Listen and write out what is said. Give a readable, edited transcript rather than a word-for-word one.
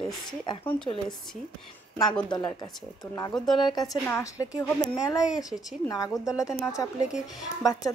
এসেছি, এখন চলে এসেছি নাগরদোলার কাছে। তো নাগরদোলার কাছে না আসলে কি হবে, মেলায় এসেছি, নাগরদোলাতে না চাপলে কি বাচ্চা।